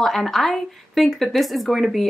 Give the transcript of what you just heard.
And I think that this is going to be